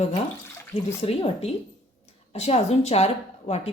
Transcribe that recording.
बघा, ही दुसरी वाटी, अशा अजून 4 वाटी.